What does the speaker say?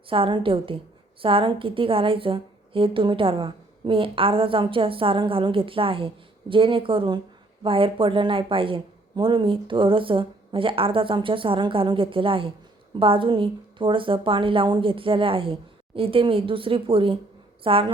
सारण ठेवते. सारण किती घालायचं हे तुम्ही ठरवा. मी अर्धा चमचा सारण घालून घेतलं आहे, जेणेकरून बाहेर पडलं नाही पाहिजे म्हणून मी थोडंसं म्हणजे अर्धा चमचा सारण घालून घेतलेलं आहे. बाजूनी थोडंसं पाणी लावून घेतलेलं आहे. इथे मी दुसरी पुरी सारण.